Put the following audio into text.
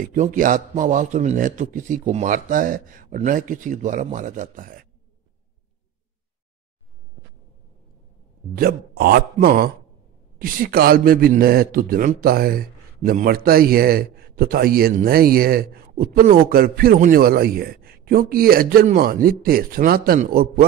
क्योंकि आत्मा वास्तव में न तो किसी को मारता है और न किसी के द्वारा मारा जाता है। जब आत्मा किसी काल में भी न तो जन्मता है न मरता ही है, तथा यह न ही है उत्पन्न होकर फिर होने वाला ही है, क्योंकि ये अजन्मा, नित्य, सनातन और।